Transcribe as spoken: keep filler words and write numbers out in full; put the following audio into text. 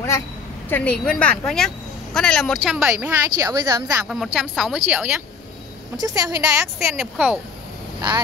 Này, trần nỉ nguyên bản coi nhá. Con này là một trăm bảy mươi hai triệu, bây giờ em giảm còn một trăm sáu mươi triệu nhá. Một chiếc xe Hyundai Accent nhập khẩu. Đấy.